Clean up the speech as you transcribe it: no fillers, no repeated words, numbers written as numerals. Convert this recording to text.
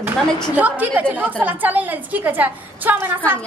जानै छी। लोक की कहै छै, लोक साला चलै नै की कहै छै, 6 महीना 7।